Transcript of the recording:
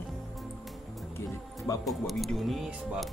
Okay, sebab apa aku buat video ni? Sebab